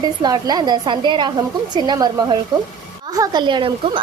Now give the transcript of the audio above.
ஸ்லாட்ல அந்த சந்தியாராகமுக்கும் சின்ன மருமகளுக்கும் ஆஹா கல்யாணமுக்கும்.